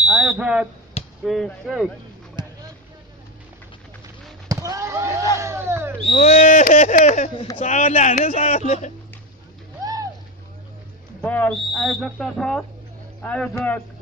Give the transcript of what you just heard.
आयोजक A1। ओए सागरले हान्यो, सागरले। बल आयोजकतर्फ, आयोजक।